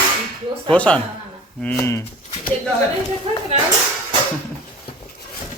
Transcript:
ઢોસા ને? હમ. ચટણી બનાવી છે ખરી ને?